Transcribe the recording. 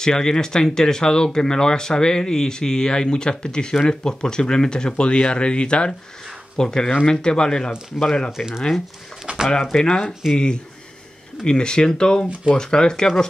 Si alguien está interesado, que me lo haga saber, y si hay muchas peticiones, pues posiblemente se podría reeditar, porque realmente vale la pena, ¿eh? Vale la pena y me siento, pues cada vez que abro.